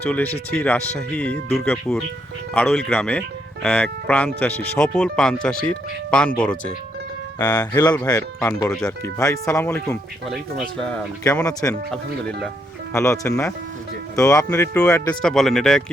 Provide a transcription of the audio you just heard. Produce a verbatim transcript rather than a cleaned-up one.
চলে এসেছি রাজশাহী দুর্গাপুর আড়ইল গ্রামে এক প্রাণ চাষি, সফল পান চাষির পান বরজে, আহ, হেলাল ভাইয়ের পান বরজে আর কি। ভাই সালাম আলাইকুম। ওয়ালাইকুম আসসালাম। কেমন আছেন? আলহামদুলিল্লাহ। ভালো আছেন না? জি। তো আপনার একটু অ্যাড্রেসটা বলেন, এটা কি?